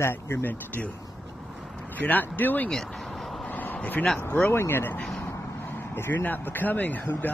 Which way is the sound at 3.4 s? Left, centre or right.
Left.